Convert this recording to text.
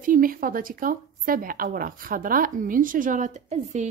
في محفظتك 7 أوراق خضراء من شجرة الزيت.